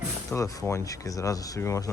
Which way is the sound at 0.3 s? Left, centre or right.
Centre.